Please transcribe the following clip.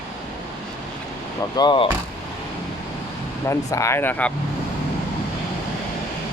แล้วก็ ด้านซ้ายนะครับ